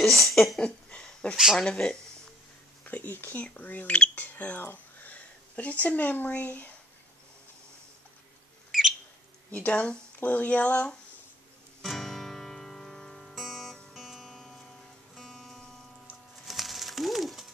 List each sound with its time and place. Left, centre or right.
0.0 s a sound: centre
0.9 s a sound: left
1.3 s speech: centre
1.6 s speech: centre
2.8 s speech: left
4.6 s a sound: left
5.1 s speech: left
8.7 s bird: centre
9.5 s speech: left
11.8 s music: centre
14.2 s music: centre
16.4 s a sound: centre